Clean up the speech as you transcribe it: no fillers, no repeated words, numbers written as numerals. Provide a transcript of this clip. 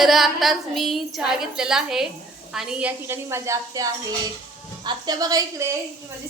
तर आताच मी चहा घेतलेला आहे आणि या ठिकाणी माझ्या आत्या आहेत. आत्या बघा इकडे, ही माझी.